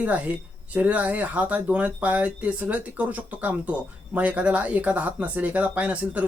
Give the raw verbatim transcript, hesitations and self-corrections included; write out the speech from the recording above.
आहे, शरीर आहे, हात आहेत, दोन आहेत, पाय आहेत, ते सगळं ते करू शकतो काम तो. मग एखाद्याला एखादा हात नसेल, एखादा पाय नसेल तर.